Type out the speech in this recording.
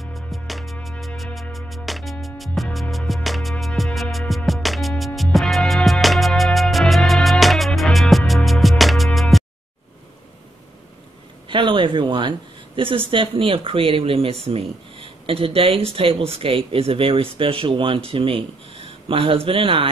Hello everyone, this is Stephanie of Creatively Miss Me, and today's tablescape is a very special one to me. My husband and I